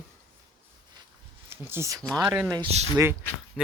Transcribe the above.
Якісь хмари знайшли.